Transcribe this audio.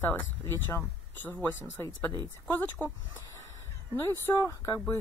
Осталось вечером часов 8 сходить подоить козочку. Ну и все, как бы.